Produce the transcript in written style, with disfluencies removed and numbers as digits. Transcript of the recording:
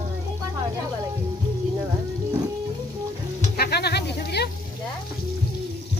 ঢাকা নাখান দি থবি দে।